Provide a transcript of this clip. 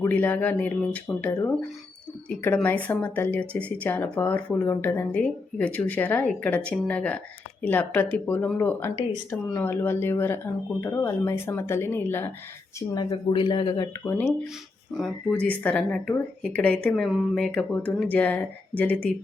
గుడిలాగా నిర్మించుకుంటారు. ఇక్కడ మైసమ్మ తల్లి వచ్చేసి చాలా పవర్ఫుల్గా ఉంటుందండి. ఇక చూసారా, ఇక్కడ చిన్నగా ఇలా ప్రతి పొలంలో అంటే ఇష్టం ఉన్న వాళ్ళు వాళ్ళు ఎవరు అనుకుంటారో వాళ్ళు మైసమ్మ తల్లిని ఇలా చిన్నగా గుడిలాగా కట్టుకొని పూజిస్తారు అన్నట్టు. ఇక్కడైతే మేము మేకపోతుని జలితి.